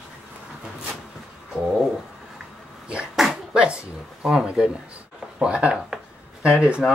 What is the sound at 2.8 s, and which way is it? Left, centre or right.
Sneeze, centre.